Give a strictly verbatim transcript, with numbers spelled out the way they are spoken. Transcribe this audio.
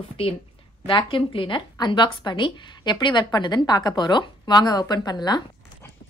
Fifteen vacuum cleaner unbox பண்ணி எப்படி work பண்ணுதுன்னு பார்க்க போகிறோம். வாங்க ஓப்பன் பண்ணலாம்.